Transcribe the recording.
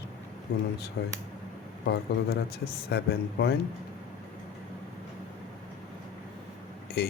গুণন 6, পাওয়ার কত দাঁড়াচ্ছে? 7.8।